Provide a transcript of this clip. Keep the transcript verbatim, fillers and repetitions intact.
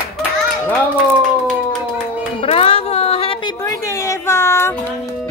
Bravo! Bravo! Happy birthday, Eva!